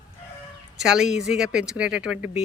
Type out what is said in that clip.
చాలా ఈజీగా పెంచుకునేటటువంటి.